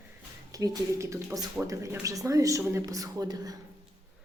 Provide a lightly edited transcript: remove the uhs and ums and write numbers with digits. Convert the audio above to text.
Квітів, які тут посходили. Я вже знаю, що вони посходили.